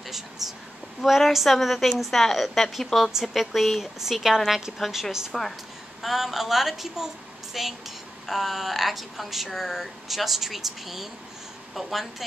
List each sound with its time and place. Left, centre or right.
0.0 s speech: centre
4.7 s a woman's voice: centre
6.0 s a woman's voice: centre